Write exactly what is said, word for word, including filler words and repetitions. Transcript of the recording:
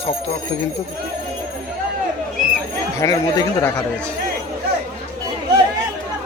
শক্ত শক্ত কিন্তু ভ্যানের মধ্যে কিন্তু রাখা রয়েছে।